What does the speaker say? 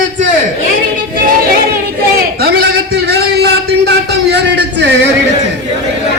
ஏறிடுச்சு, ஏறிடுச்சு. தமிழகத்தில் வேலையில்லா திண்டாட்டம் ஏறிடுச்சு, ஏறிடுச்சு.